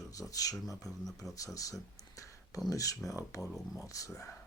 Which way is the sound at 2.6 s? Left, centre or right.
Left.